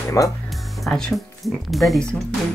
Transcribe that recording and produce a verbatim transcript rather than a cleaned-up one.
Man. Ačiū. Darysim.